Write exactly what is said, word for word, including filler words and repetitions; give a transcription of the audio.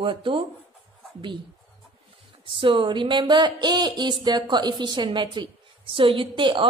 To B. So remember, A is the coefficient matrix. So you take all.